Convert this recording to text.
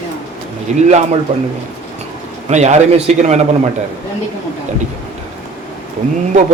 உன்னை இல்லாமல் பண்ணுவேன். ஆனால் யாரையுமே சீக்கிரம் என்ன பண்ண மாட்டார்? தண்டிக்க மாட்டார். தண்டிக்க மாட்டார். ரொம்ப.